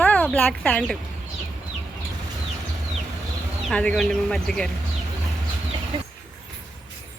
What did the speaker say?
Black pant. అదిగోండి మా మధ్య గారు.